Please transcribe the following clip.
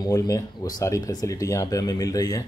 Mall में, वो सारी फैसिलिटी यहाँ पे हमें मिल रही है।